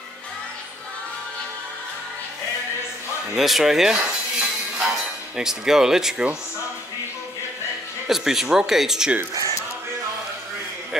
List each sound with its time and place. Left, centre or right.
3.3 s speech: centre
3.9 s music: centre
5.4 s speech: centre
8.1 s speech: centre